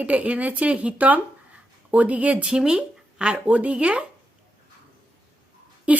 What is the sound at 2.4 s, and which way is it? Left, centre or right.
Speech, centre.